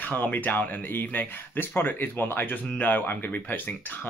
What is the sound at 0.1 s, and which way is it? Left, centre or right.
Speech, left.